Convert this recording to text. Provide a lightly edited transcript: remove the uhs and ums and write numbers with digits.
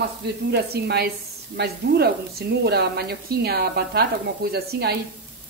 Umas verduras assim mais duras, como cenoura, mandioquinha, batata, alguma coisa assim, aí.